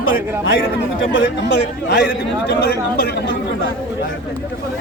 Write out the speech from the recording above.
1350 50 1350 50 50.